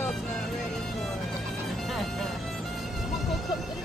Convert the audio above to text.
Not ready for it. Come on, go come get it.